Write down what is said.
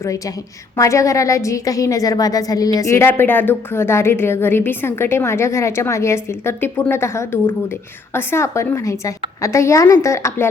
उतरवायचे आहे. माझ्या घराला जी काही नजरबाधा झालेली असेल, इडापिडा, दुःख, दारिद्र्य, गरिबी, संकटे माझ्या घराच्या मागे असतील तर ती पूर्णतः दूर होऊ दे, असं आपण म्हणायचं आहे. आता यानंतर आपल्याला.